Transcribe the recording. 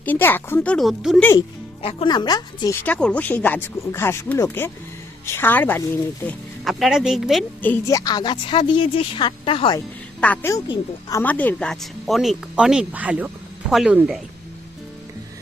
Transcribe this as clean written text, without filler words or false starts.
কিন্তু এখন তো রোদ্দুর নেই, এখন আমরা চেষ্টা করব সেই ঘাসগুলোকে সার বানিয়ে নিতে। আপনারা দেখবেন এই যে আগাছা দিয়ে যে সারটা হয়, তাতেও কিন্তু আমাদের গাছ অনেক অনেক ভালো ফলন দেয়।